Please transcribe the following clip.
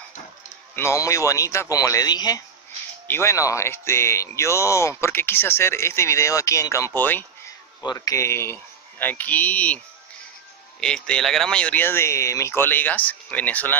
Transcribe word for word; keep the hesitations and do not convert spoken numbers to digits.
No muy bonita, como le dije. Y bueno, este, yo, ¿por qué quise hacer este video aquí en Campoy? Porque aquí, este, la gran mayoría de mis colegas venezolanos